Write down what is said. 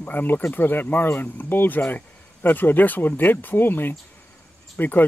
I'm looking for that Marlin bullseye. That's where this one did fool me, because